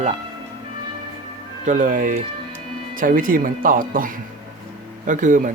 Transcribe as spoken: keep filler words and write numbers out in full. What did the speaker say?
ล่ะ ก็เลย ใช้วิธีเหมือนต่อตรง ก็คือเหมือน